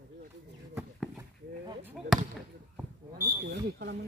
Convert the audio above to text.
गैखालामोन।